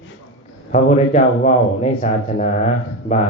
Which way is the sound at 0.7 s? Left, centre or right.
Left.